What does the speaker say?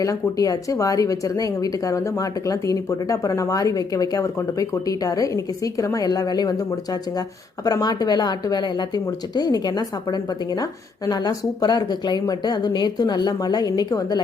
எல்லாம் கூட்டியாச்சு. வாரி வச்சிருந்தேன். எங்கள் வீட்டுக்கார் வந்து மாட்டுக்கெல்லாம் தீனி போட்டுட்டு அப்புறம் நான் வாரி வைக்க வைக்க அவர் கொண்டு போய் கொட்டிட்டாரு. இன்றைக்கி சீக்கிரமாக எல்லா வேலையும் வந்து முடிச்சாச்சுங்க. அப்புறம் மாட்டு வேலை ஆட்டு வேலை எல்லாத்தையும் முடிச்சுட்டு இன்றைக்கி என்ன சாப்பாடுன்னு பார்த்தீங்கன்னா நல்லா சூப்பராக இருக்குது கிளைமேட்டு. அதுவும் நேற்றும் நல்ல மழை, இன்றைக்கும் வந்து.